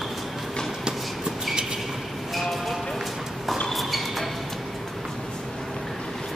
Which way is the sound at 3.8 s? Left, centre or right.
Centre.